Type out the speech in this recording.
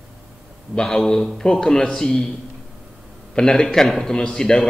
Bahawa proklamasi, penarikan proklamasi darurat.